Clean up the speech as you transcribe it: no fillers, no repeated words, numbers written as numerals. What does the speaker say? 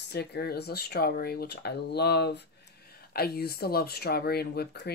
Sticker is a strawberry, which I love. I used to love strawberry and whipped cream.